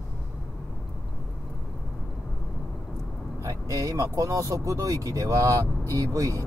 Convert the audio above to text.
はい、今この速度域では EV